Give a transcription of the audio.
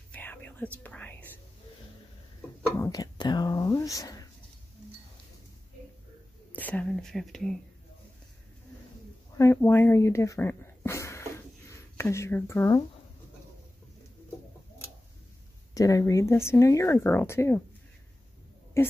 Fabulous price. We'll get those. $7.50. Why are you different? Because you're a girl? Did I read this? No, you're a girl too. Is